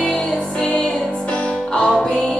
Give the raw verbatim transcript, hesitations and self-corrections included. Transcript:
I'll be.